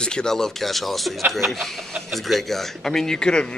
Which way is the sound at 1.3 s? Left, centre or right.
Centre.